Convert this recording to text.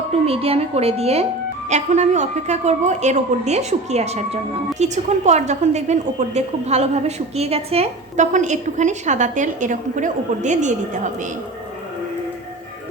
একটু মিডিয়ামে করে দিয়ে এখন আমি অপেক্ষা করব এর ওপর দিয়ে শুকিয়ে আসার জন্য। কিছুক্ষণ পর যখন দেখবেন ওপর দিয়ে খুব ভালোভাবে শুকিয়ে গেছে, তখন একটুখানি সাদা তেল এরকম করে ওপর দিয়ে দিয়ে দিতে হবে।